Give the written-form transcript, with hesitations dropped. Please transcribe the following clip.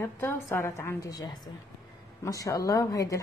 وصارت عندي جاهزة ما شاء الله. وهيدي.